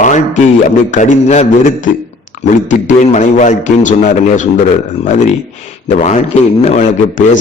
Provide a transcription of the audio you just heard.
வாழ்க்கை அப்படியே கடிந்தா வெறுத்து முழித்திட்டேன் மனை வாழ்க்கைன்னு சொன்னார் இல்லையா சுந்தரர். அந்த மாதிரி இந்த வாழ்க்கை என்ன வாழ்க்கை, பேச.